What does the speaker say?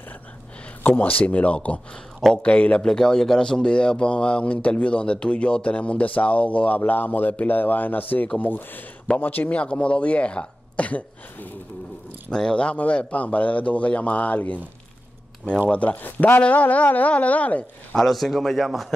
¿Cómo así, mi loco? Ok, le expliqué: "Oye, quiero hacer un video, un interview donde tú y yo tenemos un desahogo, hablamos de pila de vaina así, como vamos a chismear como dos viejas". Me dijo: "Déjame ver, pam", parece que tuvo que llamar a alguien. Me llamó para atrás. "Dale, dale, dale, dale, dale". A los 5 me llama.